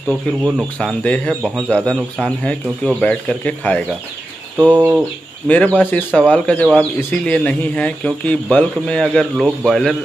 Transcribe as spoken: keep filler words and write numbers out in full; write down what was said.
तो फिर वो नुकसानदेह है, बहुत ज़्यादा नुकसान है, क्योंकि वो बैठ करके खाएगा। तो मेरे पास इस सवाल का जवाब इसीलिए नहीं है क्योंकि बल्क में अगर लोग बॉयलर।